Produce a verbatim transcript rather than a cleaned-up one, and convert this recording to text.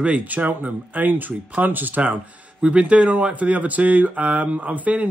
Be Cheltenham, Aintree, Punchestown. We've been doing all right for the other two. Um, I'm feeling